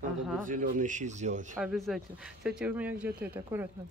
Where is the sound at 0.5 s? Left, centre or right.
Right.